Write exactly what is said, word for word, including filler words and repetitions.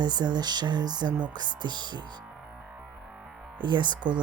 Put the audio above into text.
Залишаю замок стихій. Я.